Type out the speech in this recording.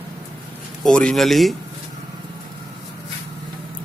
Originally.